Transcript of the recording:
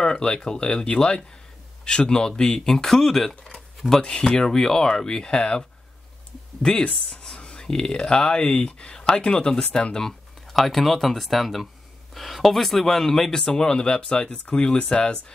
Like a LED light, should not be included. But here we are, we have this. Yeah, I cannot understand them. I cannot understand them. Obviously, when maybe somewhere on the website it clearly says